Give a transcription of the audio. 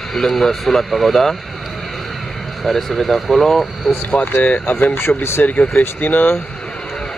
Lângă Sula Pagoda, care se vede acolo. În spate avem și o biserică creștină.